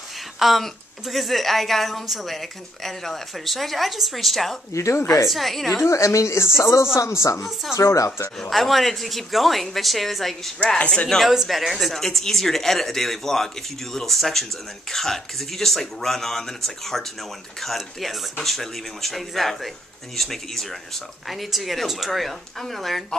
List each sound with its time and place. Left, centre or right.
0.4 s speech: centre
5.9 s speech: left
8.4 s speech: centre
10.8 s speech: left
11.2 s speech: centre